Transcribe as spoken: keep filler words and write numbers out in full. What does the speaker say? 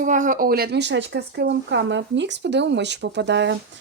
Увага, огляд мішечка з килимками Мікс, подивимося, що попадає.